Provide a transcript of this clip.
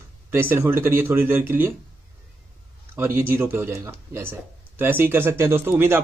Press and hold करिए थोड़ी देर के लिए और ये 0 पे हो जाएगा ऐसे। तो ऐसे ही कर सकते हैं दोस्तों। उम्मीद आप।